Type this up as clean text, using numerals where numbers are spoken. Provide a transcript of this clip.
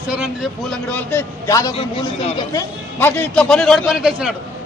పూల అంగడి వాళ్ళకి యాదవ్ పూలు ఇస్తారని చెప్పి మాకు ఇట్లా పని రోడ్డు పని తెచ్చినాడు.